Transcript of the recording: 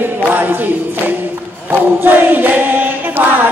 懷前程，豪追夜花。